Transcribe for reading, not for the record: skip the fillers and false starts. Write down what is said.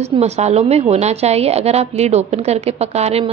मसालों में होना चाहिए। अगर आप लीड ओपन करके पका रहे हैं।